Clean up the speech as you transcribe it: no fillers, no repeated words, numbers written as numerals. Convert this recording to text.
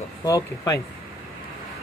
Okay, fine.